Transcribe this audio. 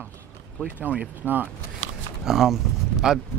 Please tell me if it's not. I